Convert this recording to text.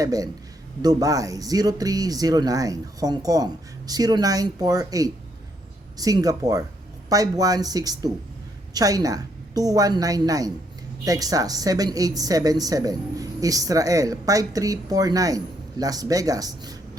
Dubai 0309, Hong Kong 0948, Singapore 5162, China 2199, Texas 7877, Israel 5349, Las Vegas.